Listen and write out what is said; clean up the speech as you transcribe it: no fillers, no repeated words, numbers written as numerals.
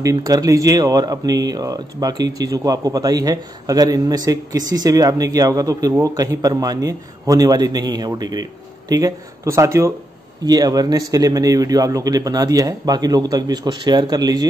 कर लीजिए और अपनी बाकी चीज़ों को आपको पता ही है, अगर इनमें से किसी से भी आपने किया होगा तो फिर वो कहीं पर मान्य होने वाली नहीं है वो डिग्री, ठीक है। तो साथियों ये अवेयरनेस के लिए मैंने ये वीडियो आप लोगों के लिए बना दिया है, बाकी लोगों तक भी इसको शेयर कर लीजिए।